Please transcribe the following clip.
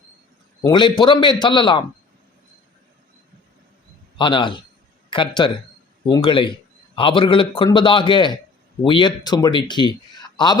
உங்களை புறம்பே தள்ளலாம். ஆனால் கர்த்தர் உங்களை அவர்களுக்கு முன்பதாக உயர்த்தும்படிக்கு.